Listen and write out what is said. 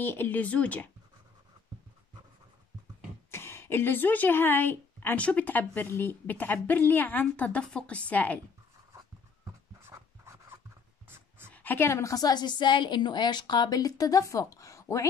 اللزوجة. اللزوجة هاي عن شو بتعبر لي؟ بتعبر لي عن تدفق السائل. حكينا من خصائص السائل انه إيش؟ قابل للتدفق.